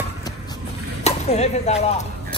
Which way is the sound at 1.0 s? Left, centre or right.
Left.